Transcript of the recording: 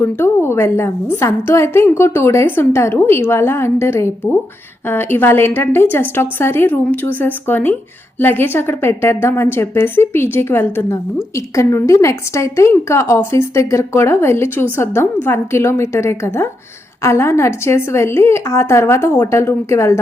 కుంటూ వెళ్ళాము. సంతు అయితే ఇంకో 2 డేస్ ఉంటారు, ఇవాళ అండ్ రేపు. ఇవాళ ఏంటంటే జస్ట్ ఒకసారి రూమ్ చూసేసుకొని లగేజ్ అక్కడ పెట్టేద్దాం అని చెప్పేసి పీజీకి వెళ్తున్నాము. ఇక్కడ నుండి నెక్స్ట్ అయితే ఇంకా ఆఫీస్ దగ్గరకు కూడా వెళ్ళి చూసొద్దాం, 1 కిలోమీటరే కదా. అలా నడిచేసి వెళ్ళి ఆ తర్వాత హోటల్ రూమ్కి వెళ్దాం.